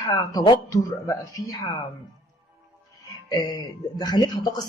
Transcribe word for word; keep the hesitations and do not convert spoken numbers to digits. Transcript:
توتر، بقى فيها آه، دخلتها طاقة.